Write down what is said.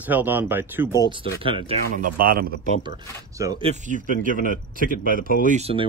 It's held on by two bolts that are kind of down on the bottom of the bumper. So if you've been given a ticket by the police and they